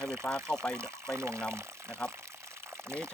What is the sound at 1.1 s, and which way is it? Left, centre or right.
Speech, right.